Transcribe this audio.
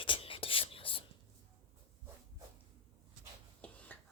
İçin ne düşünüyorsun?